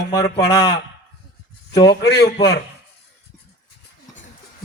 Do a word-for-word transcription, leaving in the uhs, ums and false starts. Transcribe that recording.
ઉમરપાડા ચોકડી ઉપર.